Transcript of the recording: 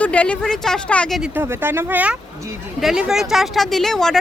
Delivery চার্জটা আগে দিতে হবে, তাই না ভাইয়া? জি। ডেলিভারি চার্জটা দিলে অর্ডার।